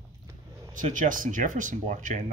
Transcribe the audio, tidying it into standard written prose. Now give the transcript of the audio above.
To Justin Jefferson blockchain.